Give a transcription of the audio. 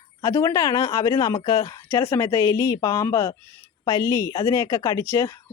അതുകൊണ്ടാണ് അവർ നമുക്ക് ചില സമയത്ത് എലി, പാമ്പ്, പല്ലി അതിനെയൊക്കെ കടിച്ച്.